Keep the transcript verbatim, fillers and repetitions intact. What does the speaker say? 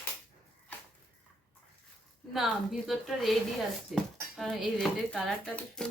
না, ভিতরটা রেডি আছে, কারণ এই রেডের কালারটা তো সুন্দর।